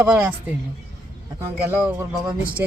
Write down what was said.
আবার আসতে হইলো। এখন গেল ওর বাবা মিষ্টি।